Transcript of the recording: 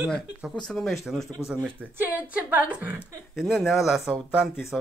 Sau cum se numește, nu știu cum se numește. Ce bag? E nene ăla sau tanti sau.